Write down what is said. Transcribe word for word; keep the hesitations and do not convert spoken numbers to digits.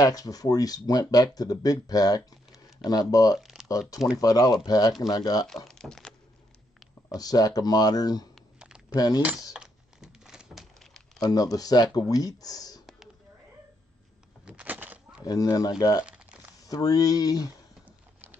Packs before he went back to the big pack, and I bought a twenty-five dollar pack, and I got a sack of modern pennies, another sack of wheats, and then I got three.